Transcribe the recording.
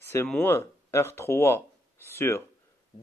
C'est moins R3 sur.